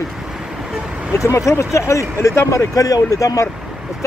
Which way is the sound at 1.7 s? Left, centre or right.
Left.